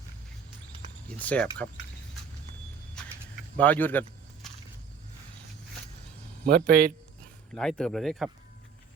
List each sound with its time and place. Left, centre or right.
1.2 s speech: centre
3.6 s speech: centre
6.4 s speech: right
7.5 s speech: centre